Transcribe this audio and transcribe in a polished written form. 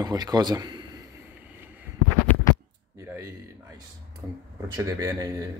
Qualcosa. Direi nice. Procede bene.